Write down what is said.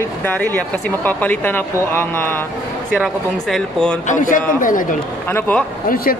Darryl Yap kasi mapapalitan na po ang sira ko pong cellphone. Anong cellphone ba yan, idol? Ano po? Anong cellphone?